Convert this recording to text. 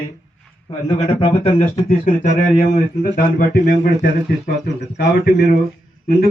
ఎందుకంటే ప్రభుత్వం నెక్స్ట్ తీసుకునే చర్యలు ఏమవుతుందో దాన్ని బట్టి మేము కూడా చర్యలు తీసుకోవాల్సి ఉంటుంది. కాబట్టి మీరు ముందు.